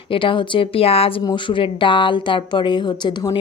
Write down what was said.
এটা হচ্ছে পেঁয়াজ, মসুরের ডাল, তারপরে হচ্ছে ধনে।